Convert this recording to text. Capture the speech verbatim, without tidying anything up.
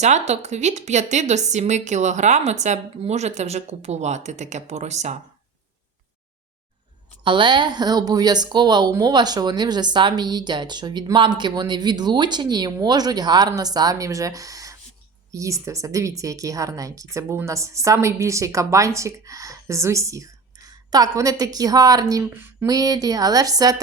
Від п'яти до семи кілограмів це можете вже купувати таке порося. Але обов'язкова умова, що вони вже самі їдять, що від мамки вони відлучені і можуть гарно самі вже їсти все. Дивіться, який гарненький. Це був у нас найбільший кабанчик з усіх. Так, вони такі гарні, милі, але ж все.